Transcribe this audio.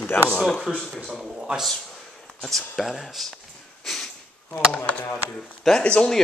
There's still a crucifix on the wall. I swear. That's badass. Oh my god, dude. That is only